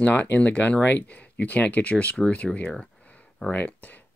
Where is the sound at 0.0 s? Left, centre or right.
Left.